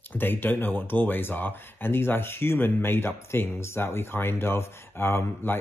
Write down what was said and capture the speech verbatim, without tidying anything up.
They don't know what doorways are. And these are human made up things that we kind of um, like.